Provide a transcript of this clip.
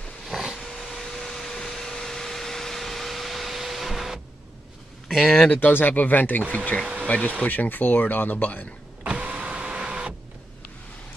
And it does have a venting feature by just pushing forward on the button.